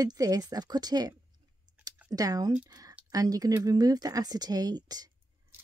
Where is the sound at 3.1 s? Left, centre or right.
Right.